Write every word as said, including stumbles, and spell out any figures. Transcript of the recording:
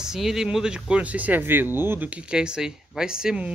Assim ele muda de cor, não sei se é veludo, o que que é isso aí. Vai ser